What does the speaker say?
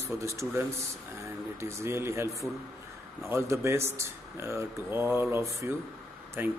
For the students, and it is really helpful. And all the best to all of you. Thank